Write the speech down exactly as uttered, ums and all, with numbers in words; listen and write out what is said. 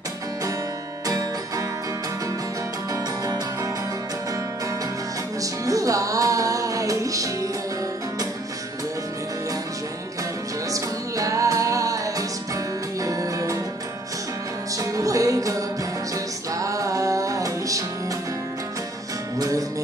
Won't you lie here with me and drink up just one last beer? Won't you wake up and just lie here with me?